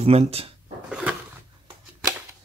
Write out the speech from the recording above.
Movement.